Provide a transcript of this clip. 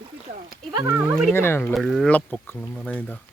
ഇങ്ങനെയാണല്ലോ വെള്ളപ്പൊക്കം എന്ന് പറയുന്നത്. ഇതാ.